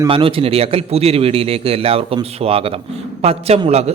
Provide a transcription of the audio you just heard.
മനോജ് നെടിയാക്കൽ. പുതിയൊരു വീഡിയോയിലേക്ക് എല്ലാവർക്കും സ്വാഗതം. പച്ചമുളക്